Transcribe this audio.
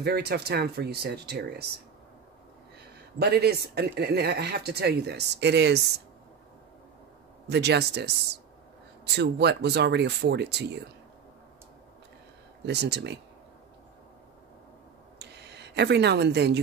Very tough time for you, Sagittarius. But it is, and I have to tell you this, it is the justice to what was already afforded to you. Listen to me. Every now and then you